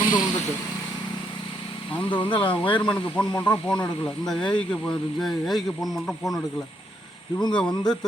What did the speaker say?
வந்துட்டு அந்த வந்து ஒயர்மேனுக்கு ஃபோன் பண்ணுறோம், ஃபோன் எடுக்கலை. இந்த ஏஐக்கு ஃபோன் பண்ணுறோம், ஃபோன் எடுக்கலை. இவங்க வந்து.